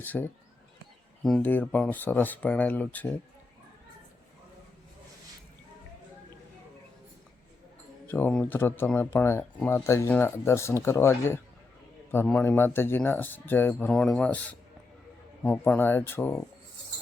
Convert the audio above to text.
છે. મંદિર પણ સરસ બનાવેલું છે. જો મિત્રો, તમે પણ માતાજીના દર્શન કરવા છે, ભરમણી માતાજીના. જય ભરમણી માં. હું પણ આવ્યો છું.